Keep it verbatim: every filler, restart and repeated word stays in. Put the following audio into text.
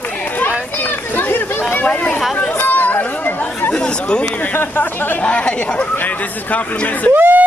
Uh, why do we have this? This is cool. Hey, this is compliments.